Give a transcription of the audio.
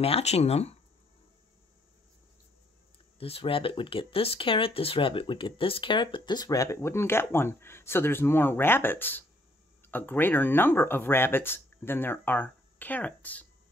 Matching them, this rabbit would get this carrot, this rabbit would get this carrot, but this rabbit wouldn't get one. So there's more rabbits, a greater number of rabbits than there are carrots.